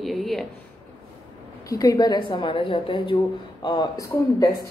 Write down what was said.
यही है कि कई बार ऐसा माना जाता है जो इसको हम डेस्टिनी।